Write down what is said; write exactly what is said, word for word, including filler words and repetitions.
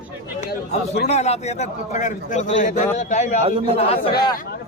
अजून सुरू नाही आला, आता येतात पत्रकार. अजून हा सगळा.